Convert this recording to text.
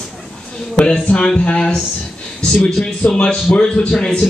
But as time passed, she would drink so much, words would turn into